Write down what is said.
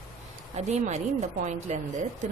அதே மாதிரி இந்த பாயிண்ட்லேருந்து.